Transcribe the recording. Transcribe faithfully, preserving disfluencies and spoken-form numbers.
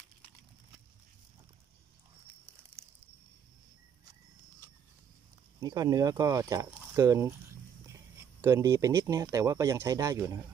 นี่ก็เนื้อก็จะเกิน เกินดีไปนิดเนี่ยแต่ว่าก็ยังใช้ได้อยู่นะ